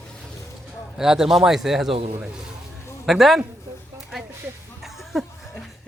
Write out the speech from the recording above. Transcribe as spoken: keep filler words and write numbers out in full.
রাতের মামা আইছে, হ্যাঁ, করবো না। ডাক দেন।